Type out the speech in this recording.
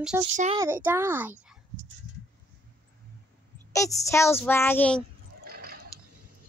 I'm so sad it died. Its tail's wagging.